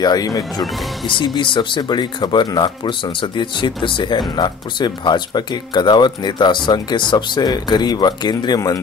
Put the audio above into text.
तैयारी में जुट गई। इसी बीच सबसे बड़ी खबर नागपुर संसदीय क्षेत्र से है। नागपुर से भाजपा के कदावत नेता, संघ के सबसे करीब व केंद्रीय मंत्री।